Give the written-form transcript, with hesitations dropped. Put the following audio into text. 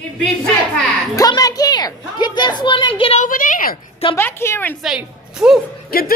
Come back here. Get this one and get over there. Come back here and say, whew, get this.